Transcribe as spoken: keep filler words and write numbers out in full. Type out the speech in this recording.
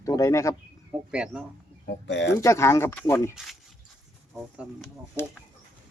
ตัวใดนะครับ หกแปดเนาะ หกแปด มีจักหางครับงวดนี้ เอาทำหก